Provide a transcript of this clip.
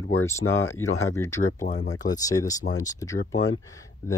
Where it's not, you don't have your drip line, like let's say this line's the drip line, then